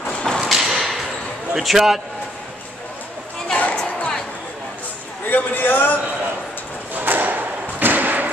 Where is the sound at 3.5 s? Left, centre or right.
Left.